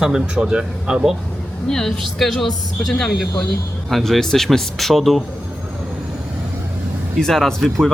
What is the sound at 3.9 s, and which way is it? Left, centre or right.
Speech, centre.